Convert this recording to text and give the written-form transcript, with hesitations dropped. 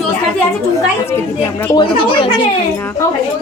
আজকে দিনে আমরা কোনো রকম আমিষ খাই না।